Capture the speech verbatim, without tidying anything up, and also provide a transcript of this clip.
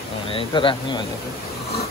यहीँ त राख्ने भनेको।